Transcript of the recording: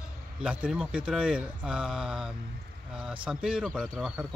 Las tenemos que traer a San Pedro para trabajar con